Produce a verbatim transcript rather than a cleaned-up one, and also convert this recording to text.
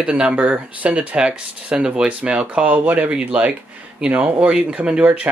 The number, send a text, send a voicemail, call, whatever you'd like, you know, or you can come into our chat.